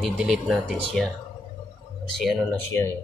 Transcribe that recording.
Di-delete natin siya. Kasi ano na siya eh.